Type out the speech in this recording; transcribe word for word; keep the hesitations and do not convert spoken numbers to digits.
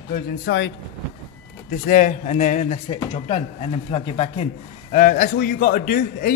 Goes inside, this there, and then and that's it, job done. And then plug it back in. Uh, that's all you got to do.